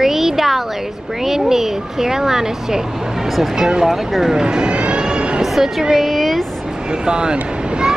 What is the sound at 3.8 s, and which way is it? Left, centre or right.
Speech, centre.